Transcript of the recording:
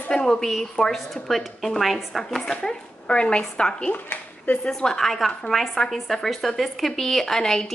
Husband will be forced to put in my stocking stuffer, or in my stocking. This is what I got for my stocking stuffer. So this could be an idea.